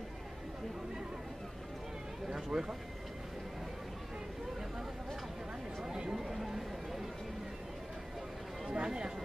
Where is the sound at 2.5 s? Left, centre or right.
Centre.